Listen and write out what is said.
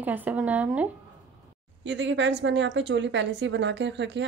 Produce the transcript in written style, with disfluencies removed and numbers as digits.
कैसे बनाया हमने। ये देखिए फ्रेंड्स, मैंने यहाँ पे चोली पहले से ही बना के रख रखी है।